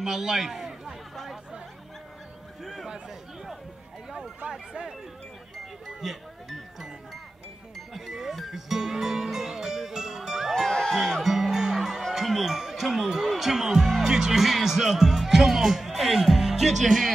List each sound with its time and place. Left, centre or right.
0.0 s a sound: centre
1.1 s chatter: centre
2.6 s a sound: centre
4.5 s speech: centre
6.0 s speech: centre
7.9 s music: centre